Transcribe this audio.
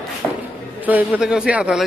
Człowiek by tego zjadł, ale